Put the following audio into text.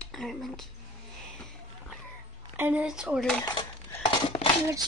Alright, monkey. And it's ordered. Let's